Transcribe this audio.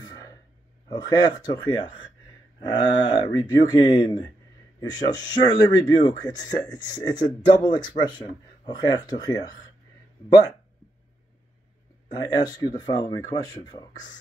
Hocheach tochiach. Rebuking. You shall surely rebuke. It's a double expression. Hocheach tochiach. But I ask you the following question, folks.